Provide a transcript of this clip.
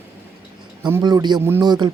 நம்மளுடைய முன்னோர்கள்.